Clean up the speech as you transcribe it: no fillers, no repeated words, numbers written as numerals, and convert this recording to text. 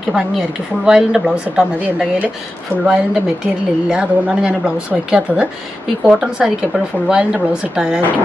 ഭംഗിയായിരിക്കും. ഫുൾ വയലിന്റെ ബ്ലൗസ് ഇട്ടാൽ മതി. എന്റെ കയ്യിൽ ഫുൾ വയലിന്റെ മെറ്റീരിയൽ ഇല്ല, അതുകൊണ്ടാണ് ഞാൻ ബ്ലൗസ് വയ്ക്കാത്തത്. ഈ കോട്ടൺ സാരിക്ക് എപ്പോഴും ഫുൾ വയലിന്റെ ബ്ലൗസ് ഇട്ടാലായിരിക്കും.